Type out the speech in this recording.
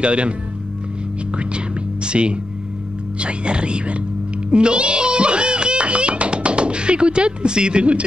Adrián. Escúchame. Sí. Soy de River. ¡No! ¿Escuchaste? Sí, te escuché.